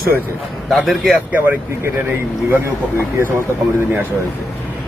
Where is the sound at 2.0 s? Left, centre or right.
Right.